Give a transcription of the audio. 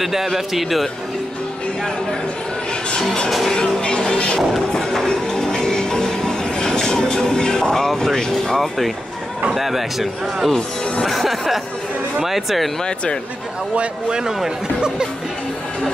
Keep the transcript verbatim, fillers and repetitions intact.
The dab after you do it. All three, all three. Dab action. Ooh. My turn, my turn. A white boy, no man.